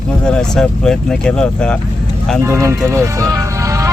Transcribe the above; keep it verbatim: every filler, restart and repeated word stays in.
करायचा प्रयत्न केला होता, आंदोलन केलं होतं.